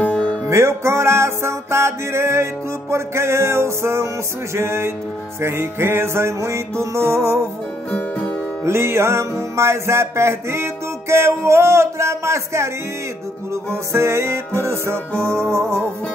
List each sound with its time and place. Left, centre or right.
0.0 s music: centre
0.5 s music: right
8.6 s music: right